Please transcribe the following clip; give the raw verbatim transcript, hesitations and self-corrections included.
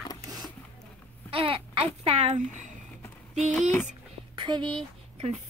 And I found these pretty confetti.